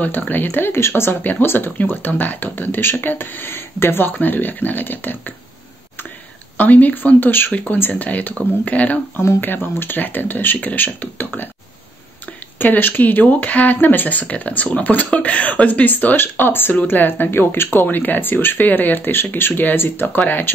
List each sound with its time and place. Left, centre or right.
0.3 s speech: left
6.6 s speech: left
9.4 s speech: left
12.5 s speech: left